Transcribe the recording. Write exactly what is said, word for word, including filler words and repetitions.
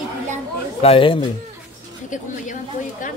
La de Henry. Es que como llevan pollo y carne.